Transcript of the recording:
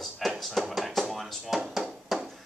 X over x minus 1.